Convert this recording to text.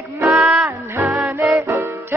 Mine, honey.